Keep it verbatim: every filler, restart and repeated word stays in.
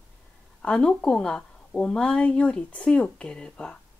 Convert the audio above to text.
あの子がお前より強ければ。